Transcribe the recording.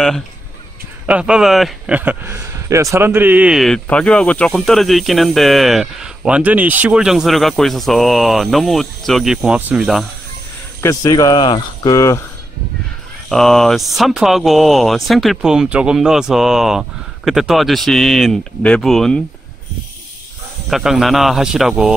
아, 바이바이. 예, 사람들이 바기오하고 조금 떨어져 있긴 한데 완전히 시골 정서를 갖고 있어서 너무 저기 고맙습니다. 그래서 저희가 샴푸하고 생필품 조금 넣어서 그때 도와주신 네 분 각각 나눠 하시라고.